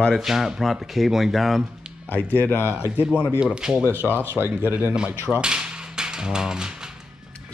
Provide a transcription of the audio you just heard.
Brought it down, brought the cabling down. I did want to be able to pull this off so I can get it into my truck.